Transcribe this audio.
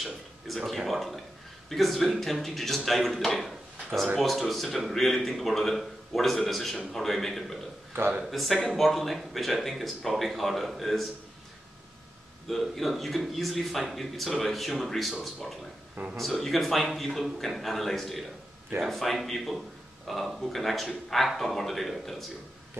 Shift is a key bottleneck, because it's very tempting to just dive into the data as opposed to sit and really think about what is the decision, how do I make it better. Got it. The second bottleneck, which I think is probably harder, is you can easily find, it's sort of a human resource bottleneck. So you can find people who can analyze data. You can find people who can actually act on what the data tells you.